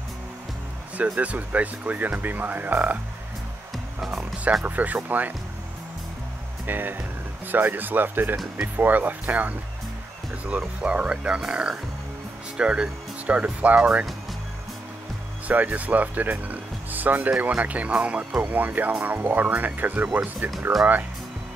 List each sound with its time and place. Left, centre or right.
0.9 s speech: right
3.7 s music: centre
4.6 s speech: right
6.6 s speech: right
10.8 s speech: centre
15.4 s speech: right